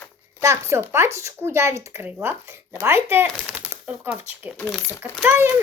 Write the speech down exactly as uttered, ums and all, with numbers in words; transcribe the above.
Так, все, пачечку я відкрила. Давайте рукавчики ми закатаємо.